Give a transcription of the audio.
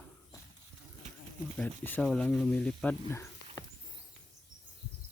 Kahit isa walang lumilipad.